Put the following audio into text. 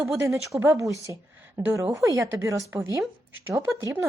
Будиночку бабусі. Дорогою я тобі розповім, що потрібно.